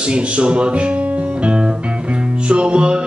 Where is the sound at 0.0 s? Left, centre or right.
Right.